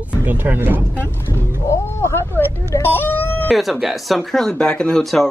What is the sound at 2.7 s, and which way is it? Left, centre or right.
Music, left.